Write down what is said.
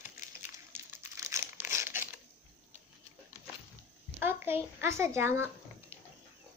Ok, assaggiamo.